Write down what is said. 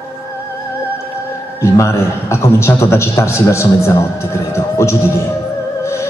Il mare ha cominciato ad agitarsi verso mezzanotte, credo, o giù di lì.